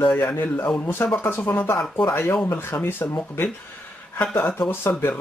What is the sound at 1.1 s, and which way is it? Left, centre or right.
Speech, left.